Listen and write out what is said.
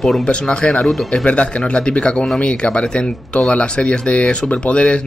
Por un personaje de Naruto. Es verdad que no es la típica Akuma no Mi que aparece en todas las series de superpoderes.